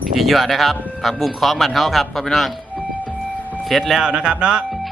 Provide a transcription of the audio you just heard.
ยั่วๆนะครับ ผักบุ้งคลองบ้านเฮาครับพ่อพี่น้อง เสร็จแล้วนะครับเนาะ